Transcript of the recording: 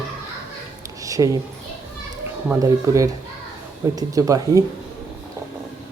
সেই মাদারীপুরের ঐতিহ্যবাহী।